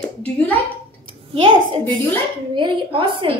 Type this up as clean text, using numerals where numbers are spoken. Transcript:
Do you like it? Yes. Did you like it? Really awesome.